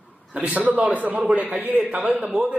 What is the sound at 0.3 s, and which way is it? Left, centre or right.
A man's voice, right.